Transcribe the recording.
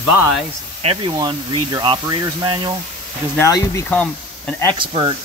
Advise everyone read their operator's manual, because now you become an expert.